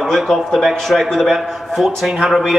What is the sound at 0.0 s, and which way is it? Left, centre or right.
A man's voice, centre.